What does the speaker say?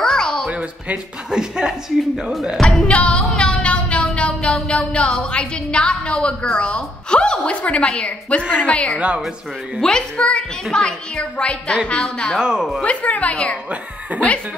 Girl. When it was pitch black, yes, you know that. No, no, no, no, no, no, no, no. I did not know a girl. Who whispered in my ear? Whispered in my ear. I'm not whispering. Whispered in my ear right the hell now. No. Whispered in my ear. Whisper.